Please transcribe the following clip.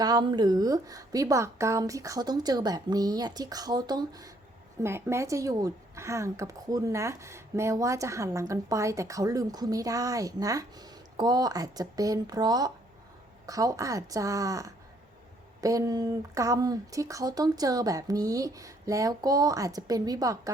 รรมหรือวิบากกรรมที่เขาต้องเจอแบบนี้ที่เขาต้อง แม้จะอยู่ห่างกับคุณนะ แม้ว่าจะหันหลังกันไป แต่เขาลืมคุณไม่ได้นะ ก็อาจจะเป็นเพราะ เขาอาจจะ เป็นกรรมที่เขาต้องเจอแบบนี้ แล้วก็อาจจะเป็นวิบากกรรม